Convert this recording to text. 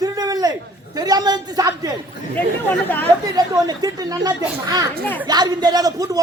திருடவில்லை, தெரியாம எடுத்து சாப்பிட்டேன். ரெண்டும் ஒண்ணுதான். எப்படி ரெண்டு ஒண்ணு? திருட்டு நன்னா தெரியுமா? யாருக்கும் தெரியாத பூட்டு.